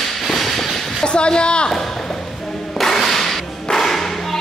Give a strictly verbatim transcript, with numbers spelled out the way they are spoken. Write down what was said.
Саня!